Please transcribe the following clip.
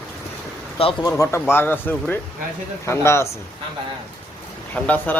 তাও তোমার ঘরটা বাঁশ আছে উপরে, হ্যাঁ, সেটা ঠান্ডা আছে। ঠান্ডা, হ্যাঁ। ঠান্ডা ছাড়া।